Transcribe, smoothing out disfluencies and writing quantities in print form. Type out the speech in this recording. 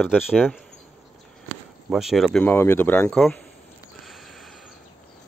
Serdecznie. Właśnie robię małe miodobranko.